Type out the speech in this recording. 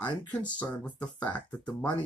I'm concerned with the fact that the money